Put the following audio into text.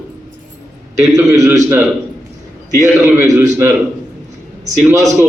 టెంట్లు మీరు చూసినారు, థియేటర్లు మీరు చూసినారు, సినిమాస్కోప్.